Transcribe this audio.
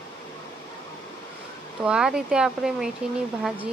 તો આ રીતે આપણે મેથીની ભાજી.